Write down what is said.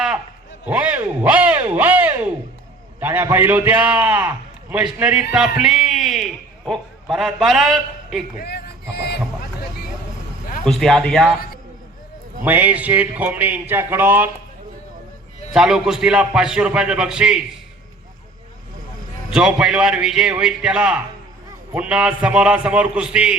हो हो हो, टाळ्या पाहिलं होत्या. मशिनरी तापली. हो, भारत भारत, एक मिनिट थांबा थांबा. कुस्ती आत घ्या. महेश शेठ खोमणे यांच्याकडून चालू कुस्तीला 500 रुपयाचं बक्षीस. जो पैलवान विजय होईल त्याला पुन्हा समोरासमोर कुस्ती.